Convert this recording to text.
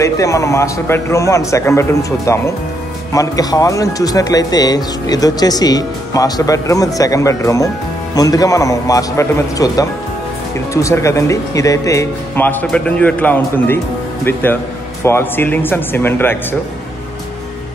అయితే మన master bedroom and second bedroom చూద్దాము. మనకి హాల్ నుంచి చూసినట్లయితే ఇది వచ్చేసి మాస్టర్ బెడ్రూమ్, ఇది సెకండ్ బెడ్రూము. ముందుగా మనము మాస్టర్ బెడ్రూమ్ అయితే చూద్దాం. ఇది చూసారు కదండి, ఇదైతే మాస్టర్ బెడ్రూమ్ ఇట్లా ఉంటుంది with fall ceilings and cement racks.